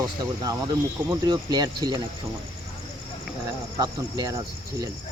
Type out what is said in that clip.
ব্যবস্থা করতেন। আমাদের মুখ্যমন্ত্রীও প্লেয়ার ছিলেন এক সময়, প্রাক্তন প্লেয়ার ছিলেন।